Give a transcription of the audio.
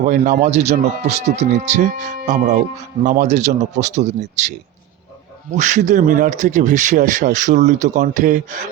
সবাই নামাজের জন্য প্রস্তুতি নিচ্ছে, আমরাও নামাজের জন্য প্রস্তুতি নিচ্ছি। মসজিদের মিনার থেকে ভেসে আসা সুললিত কণ্ঠে।